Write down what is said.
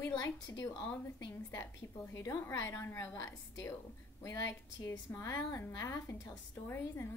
We like to do all the things that people who don't ride on robots do. We like to smile and laugh and tell stories, and